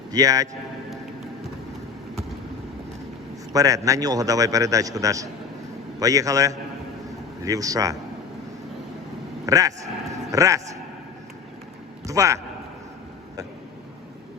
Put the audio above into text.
П'ять. Вперед, на нього давай передачку даш. Поїхали. Лівша. Раз. Раз. Два.